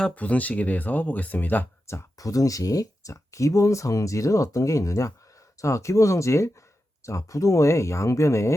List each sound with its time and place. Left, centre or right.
0.2 s speech: left
2.1 s speech: left